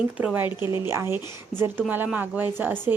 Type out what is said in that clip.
Provide केलेली आहे. जर तुम्हाला मागवायचं असेल.